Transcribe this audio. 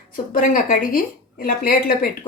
శుభ్రంగా కడిగి ఇలా ప్లేట్లో పెట్టుకో.